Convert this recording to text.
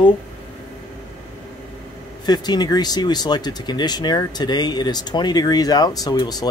15 degrees C, we select it to condition air. Today it is 20 degrees out, so we will select